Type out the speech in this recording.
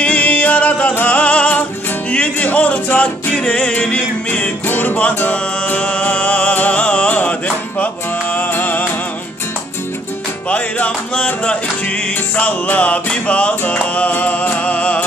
Yaradana, yedi ortak girelim mi kurbana? Dem babam. Bayramlarda iki salla bir bağla.